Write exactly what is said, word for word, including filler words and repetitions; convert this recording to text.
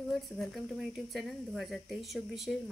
Viewers, welcome to my YouTube channel. দু হাজার তেইশ চব্বিশের।